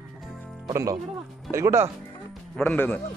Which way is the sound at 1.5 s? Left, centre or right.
Right.